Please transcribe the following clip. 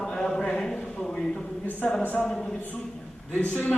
Аборигенів, тобто місцеве населення було відсутнє. The same.